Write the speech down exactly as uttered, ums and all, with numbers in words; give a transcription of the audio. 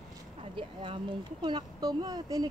Adi among ko kunak to mo.